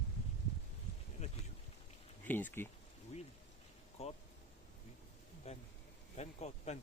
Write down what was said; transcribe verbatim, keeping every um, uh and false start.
Jest jakiś Chiński. Will, Kot, Pen, Pen, Kot, Pen.